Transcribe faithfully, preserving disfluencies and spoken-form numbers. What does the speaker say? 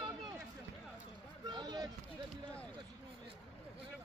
Άλεξ, δεν πειράζει.